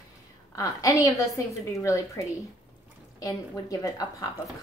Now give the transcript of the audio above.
Any of those things would be really pretty and would give it a pop of